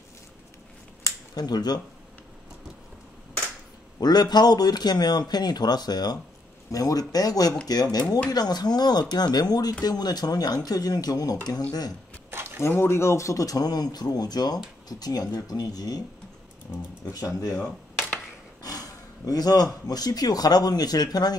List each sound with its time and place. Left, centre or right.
1.3 s speech: left
4.0 s a man's voice: left
6.7 s speech: left
12.3 s a sound: right
12.5 s speech: left
17.0 s speech: left
18.6 s speech: left